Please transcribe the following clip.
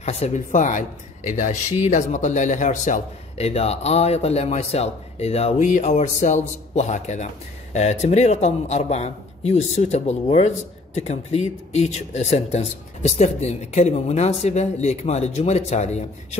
حسب الفاعل. إذا she لازم أطلع له herself، إذا I أطلع myself، إذا we ourselves، وهكذا. تمرين رقم 4: use suitable words to complete each sentence. استخدم كلمة مناسبة لإكمال الجمل التالية.